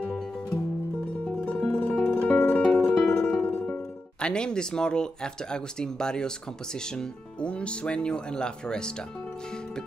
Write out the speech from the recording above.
I named this model after Agustin Barrios' composition Un Sueño en la Floresta,